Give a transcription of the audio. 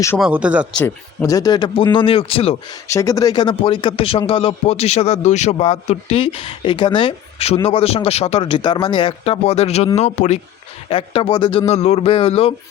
সময় হতে যাচ্ছে, যেহেতু এটা পূর্ণ নিয়োগ ছিল, সেক্ষেত্রে এখানে পরীক্ষার্থীর সংখ্যা হলো 25,272টি, এখানে শূন্য পদের সংখ্যা 17টি। তার মানে একটা পদের জন্য লড়বে হলো।